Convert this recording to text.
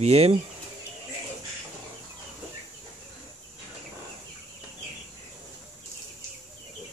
Bien.